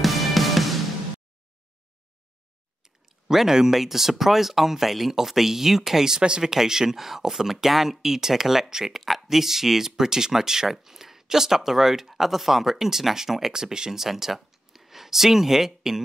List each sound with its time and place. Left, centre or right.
0.0 s music: centre
3.3 s speech: centre
13.9 s speech: centre